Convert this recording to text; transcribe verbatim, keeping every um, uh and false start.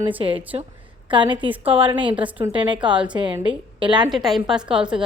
చేయొచ్చు. కానీ తీసుకోవాలనే ఇంట్రెస్ట్ ఉంటేనే కాల్ చేయండి. ఎలాంటి టైంపాస్ కాల్స్.